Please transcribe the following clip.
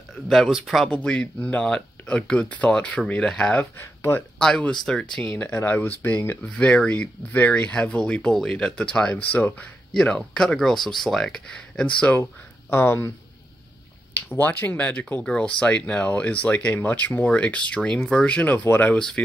That was probably not a good thought for me to have, but I was 13 and I was being very, very heavily bullied at the time, so, you know, cut a girl some slack. And so, watching Magical Girl Site now is like a much more extreme version of what I was feeling.